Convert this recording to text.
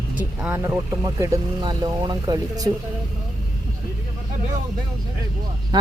ആന റോട്ടുമ്മ കിടന്ന് നല്ലോണം കളിച്ചു.